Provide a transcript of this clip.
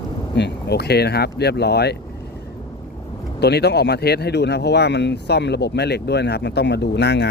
โอเคนะครับ เรียบร้อย ตัวนี้ต้องออกมา test ให้ดูนะครับ เพราะว่ามันซ่อมระบบแม่เหล็กด้วยนะครับ มันต้องมาดูหน้างาน